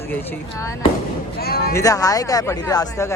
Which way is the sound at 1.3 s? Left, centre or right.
Left.